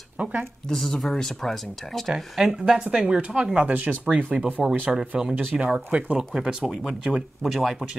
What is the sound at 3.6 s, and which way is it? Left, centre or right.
Speech, right.